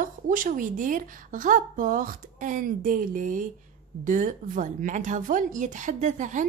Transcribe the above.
واش هو يدير؟ Rapporte un délai de vol. معناتها vol يتحدث عن.